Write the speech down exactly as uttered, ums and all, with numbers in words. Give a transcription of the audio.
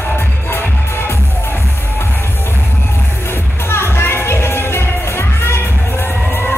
Come on, guys, you can do better than that.